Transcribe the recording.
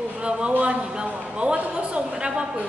Belah bawah ni, belah bawah. Bawah tu kosong, tak ada apa-apa.